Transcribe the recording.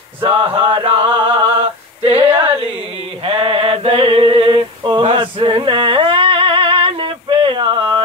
ज़हरा ते अली हैदर ओ हसनैन।